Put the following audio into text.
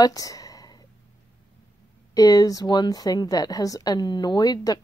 What is one thing that has annoyed the